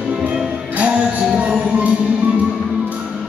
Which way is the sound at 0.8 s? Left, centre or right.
Right.